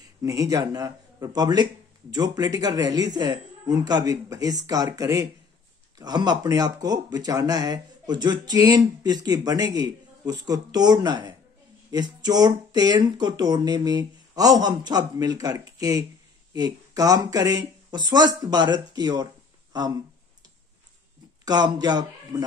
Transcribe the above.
नहीं जाना। और पब्लिक जो पॉलिटिकल रैलीज है उनका भी बहिष्कार करें। हम अपने आप को बचाना है और जो चेन इसकी बनेगी उसको तोड़ना है। इस चेन को तोड़ने में आओ हम सब मिलकर के एक काम करें और स्वस्थ भारत की ओर हम कामयाब बना।